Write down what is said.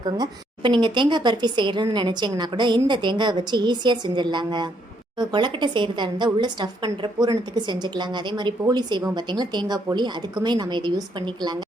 இப்போ நீங்கள் தேங்காய் பர்ஃபி செய்யணும்னு நினச்சிங்கன்னா கூட இந்த தேங்காய் வச்சு ஈஸியாக செஞ்சிடலாங்க. இப்போ கொழக்கட்டை செய்கிறதா இருந்தால் உள்ளே ஸ்டஃப் பண்ணுற பூரணத்துக்கு செஞ்சுக்கலாங்க. அதே மாதிரி போலி செய்வோம் பார்த்தீங்களா, தேங்காய் போலி, அதுக்குமே நம்ம இதை யூஸ் பண்ணிக்கலாங்க.